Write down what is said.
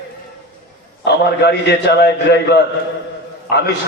আমার গাড়ি যে চালায় ড্রাইভার, আমি।